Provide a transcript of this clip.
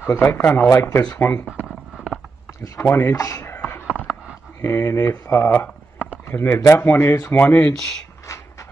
Because I kind of like this one. It's 1 inch, and if that one is 1 inch,